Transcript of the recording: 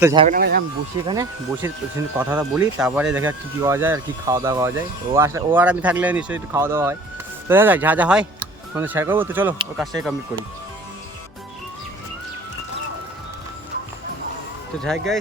তো যাই হোক না, আমি বসি এখানে বসে কথাটা বলি, তারপরে দেখা কী কী পাওয়া যায় আর কি খাওয়া দাওয়া পাওয়া যায়। ও আসলে ও আর আমি থাকলে নিশ্চয়ই একটু খাওয়া দাওয়া হয়। তো দেখা যাক যা যা হয় তোমাদের শেয়ার করবো। তো চলো ওর কাজটাই কমপ্লিট করি। তো যাই গাইস।